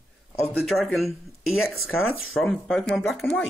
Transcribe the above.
of the Dragon EX cards from Pokemon Black and White.